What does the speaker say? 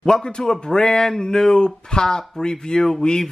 Welcome to a brand new pop review. We've